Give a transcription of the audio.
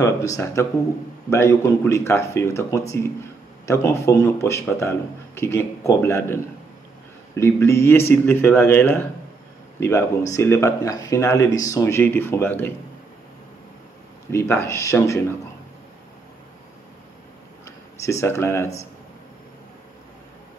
Kapab di w sa, tankou bagay yo konn koule kafe yo, tankou yon fòm yon pòch pantalon ki gen kòb ladan l. Li bliye si l te fè bagay la, li pa pran. Se lè patnè a fin ale, li sonje li te fè yon bagay. Li pa janm jwenn ankò. Se sa k lanati.